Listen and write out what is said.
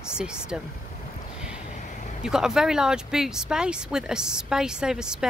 System. You've got a very large boot space with a Spacesaver spare